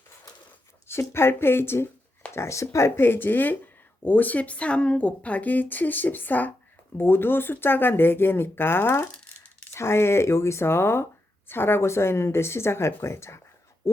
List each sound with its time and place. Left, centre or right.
0.9 s speech: left
2.3 s speech: left
3.0 s a woman's voice: left